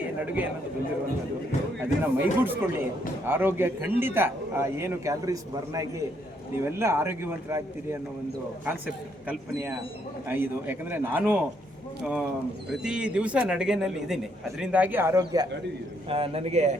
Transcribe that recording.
ನಡುಗೆ ಅನ್ನೋದು ಬಂದಿರುವಂಥದ್ದು. ಅದನ್ನು ಮೈಗೂಡಿಸ್ಕೊಳ್ಳಿ. ಆರೋಗ್ಯ ಖಂಡಿತ ಏನು ಕ್ಯಾಲರೀಸ್ ಬರ್ನಾಗಿ ನೀವೆಲ್ಲ ಆರೋಗ್ಯವಂತರಾಗ್ತೀರಿ ಅನ್ನೋ ಒಂದು ಕಾನ್ಸೆಪ್ಟ್, ಕಲ್ಪನೆಯ ಇದು. ಯಾಕಂದರೆ ನಾನು ಪ್ರತಿ ದಿವಸ ನಡಿಗೆನಲ್ಲಿ ಇದ್ದೀನಿ. ಅದರಿಂದಾಗಿ ಆರೋಗ್ಯ ನನಗೆ.